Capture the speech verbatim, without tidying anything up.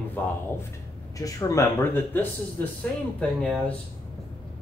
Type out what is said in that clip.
Involved, just remember that this is the same thing as